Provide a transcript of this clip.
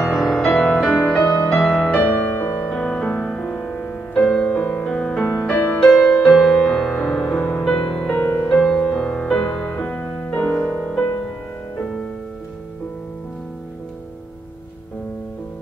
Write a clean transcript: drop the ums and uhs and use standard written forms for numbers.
(no speech)